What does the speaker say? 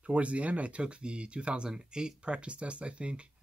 Towards the end, I took the 2008 practice test, I think.